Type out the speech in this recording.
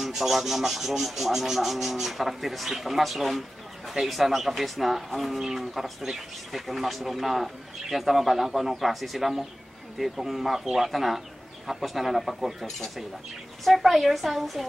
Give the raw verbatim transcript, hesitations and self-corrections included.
Tawag nga mushroom, kung ano na ang karakteristik ng mushroom, kay isa na kabis na ang karakteristik ng mushroom na yan tama ba lang kung anong klase sila mo. Di kung makuha ta na, hapos na lang na pag-culture sa sila. Sir, prior sa sini.